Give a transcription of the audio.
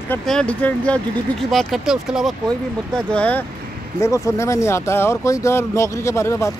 करते हैं, digital India GDP की बात करते हैं, उसके अलावा कोई भी मुद्दा जो है मेरे को सुनने में नहीं आता है। और कोई जो है नौकरी के बारे में बात।